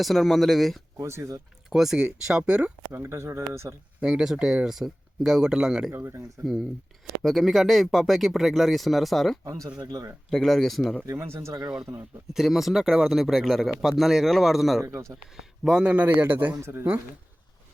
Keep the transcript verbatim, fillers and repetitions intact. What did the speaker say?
చేస్తున్నారు మందులు ఇవి? కోసి సార్. కోసిగి. షాప్ పేరు? వెంకటేశ్వర sir. Venkateswara traders, గవిగొట్టల అంగడి. గవిగట్ట అంగడి సార్. ఉమ్. ఓకే, మీకు అంటే పప్పాయికి ఇప్పుడు రెగ్యులర్గా ఇస్తున్నారు సార్? అవును సార్, రెగ్యులర్గా. రెగ్యులర్గా ఇస్తున్నారు. త్రీ మంత్స్ నుంచి అక్కడే వాడుతున్నాం ఇప్పుడు. త్రీ మంత్స్ ఉంటే అక్కడే వాడుతున్నారు ఇప్పుడు రెగ్యులర్గా. పద్నాలుగు ఎకరాలు వాడుతున్నారు. ఎకరాలు సార్. బాగుంది అన్న రిజల్ట్ అయితే? అవును సార్, రిజల్ట్.